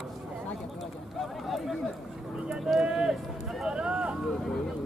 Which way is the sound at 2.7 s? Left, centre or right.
Centre.